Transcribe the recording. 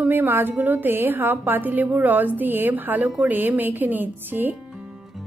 আমি মাছগুলোতে হাফ পাতিলেবুর রস দিয়ে ভালো করে মেখে নিচ্ছি।